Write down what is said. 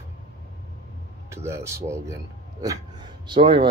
To that slogan. So anyway.